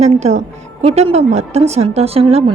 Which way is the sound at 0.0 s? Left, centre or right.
Right.